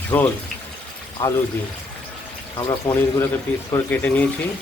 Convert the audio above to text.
ঝোল আলু দিয়ে। আমরা পনিরগুলোকে পিস করে কেটে নিয়েছি।